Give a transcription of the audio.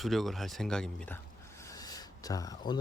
주력을 할 생각입니다. 자, 오늘.